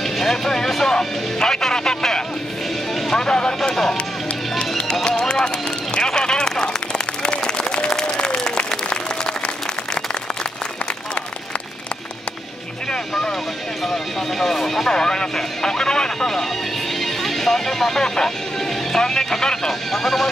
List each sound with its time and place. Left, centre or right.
0.0 s vehicle: centre
0.9 s music: centre
3.1 s speech: centre
4.6 s music: centre
5.9 s a sound: centre
7.2 s applause: left
14.4 s speech: centre
17.0 s speech: centre
18.9 s music: centre
19.9 s speech: centre